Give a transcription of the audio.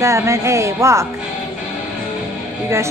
7, 8, walk. You guys.